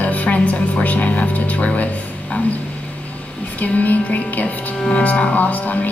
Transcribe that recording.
The friends I'm fortunate enough to tour with, you've given me a great gift, and it's not lost on me.